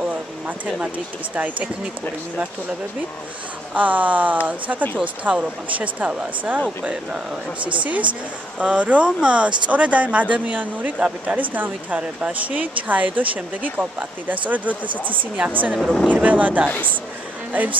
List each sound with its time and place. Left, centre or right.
0.7 s a woman's voice: right
3.7 s a woman's voice: right
7.8 s a woman's voice: right